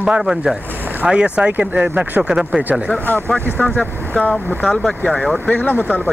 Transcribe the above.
बार बन जाए, ISI के नक्शो कदम पे चले। सर, पाकिस्तान से आपका मुतालबा क्या है और पहला मुतालबा?